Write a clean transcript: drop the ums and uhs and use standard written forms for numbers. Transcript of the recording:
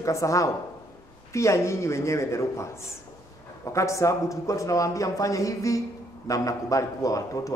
Tukasahau pia nyinyi wenyewe the Ropers, wakati sababu tulikuwa tunawaambia mfanye hivi na mnakubali kuwa watoto.